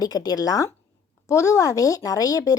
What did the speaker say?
வடிகட்டிடலாம். பொதுவாகவே நிறைய பேர்.